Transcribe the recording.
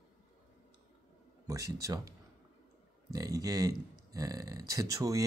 멋있죠? 네, 이게 최초의